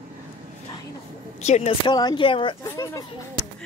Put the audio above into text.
Die in a hole. Cuteness caught on camera. Die in a hole.